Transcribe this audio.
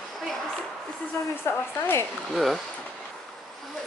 Wait, this is where we sat last night. Yeah. Oh,